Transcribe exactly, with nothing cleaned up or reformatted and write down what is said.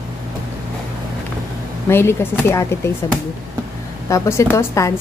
Mahilig kasi si Ate Tay sa blue. Tapos ito, stand.